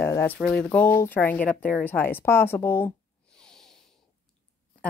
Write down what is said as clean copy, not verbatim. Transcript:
So that's really the goal. Try and get up there as high as possible.